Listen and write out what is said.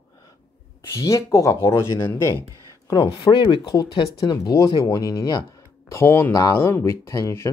뒤에 거가 벌어지는데 그럼 free recall test는 무엇의 원인이냐? 더 나은 retention.